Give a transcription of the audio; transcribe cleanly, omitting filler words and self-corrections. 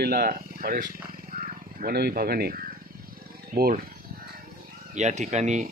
Forest वनविभागाने board या ठिकाणी.